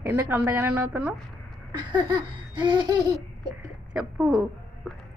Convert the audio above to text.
ఎందుకు అంతగానే నవ్వుతున్నావు చెప్పు.